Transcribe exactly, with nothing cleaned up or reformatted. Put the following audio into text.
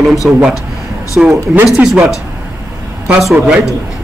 Columns of what? So next is what? Password, right?